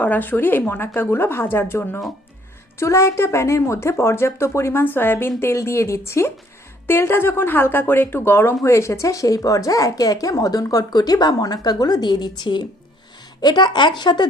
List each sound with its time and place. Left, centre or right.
0.0 s a woman's voice: left
2.7 s a woman's voice: left
4.8 s a woman's voice: left
13.4 s speech: left